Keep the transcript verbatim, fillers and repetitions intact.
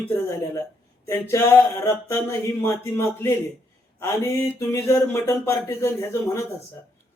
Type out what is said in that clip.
पवित्र झालेला, त्यांच्या रक्तानं ही माती माखलेली आहे. आणि तुम्ही जर मटन पार्टीचं ह्याचं म्हणत असाल.